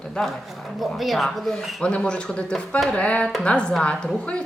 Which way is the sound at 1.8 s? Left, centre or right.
Centre.